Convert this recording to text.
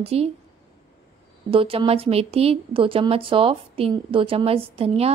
2 चम्मच मेथी, 2 चम्मच सौंफ, 2 चम्मच धनिया।